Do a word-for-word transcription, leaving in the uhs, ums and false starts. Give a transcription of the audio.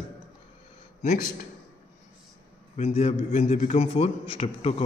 Next, when they are, when they become four, streptococcus.